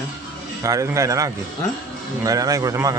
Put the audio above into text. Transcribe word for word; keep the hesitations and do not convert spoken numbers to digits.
Nggak ada itu nggak enak lagi. Hah? Nggak enak lagi kalau makan.